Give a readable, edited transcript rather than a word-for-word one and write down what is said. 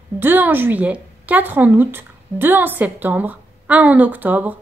2 en juillet, 4 en août, 2 en septembre, 1 en octobre.